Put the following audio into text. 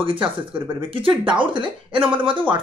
କିଛି ଆକ୍ସେସ୍ କରିପାରିବେ। କିଛି ଡାଉଟ୍ ଥିଲେ ଏ ନମ୍ବରରେ ମୋତେ।